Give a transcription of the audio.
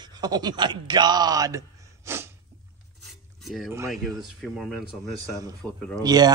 Oh my God. Yeah, we might give this a few more minutes on this side and flip it over. Yeah.